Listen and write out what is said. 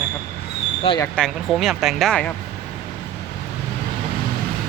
นะครับ ก็อยากแต่งเป็นโครเมียมแต่งได้ครับ